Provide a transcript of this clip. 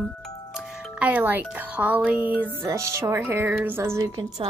I like collies, short hairs, as you can tell.